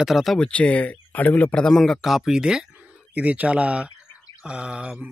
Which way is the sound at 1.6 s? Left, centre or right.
Centre.